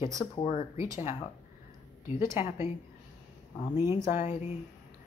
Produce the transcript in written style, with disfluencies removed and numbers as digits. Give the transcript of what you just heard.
Get support, reach out, do the tapping on the anxiety.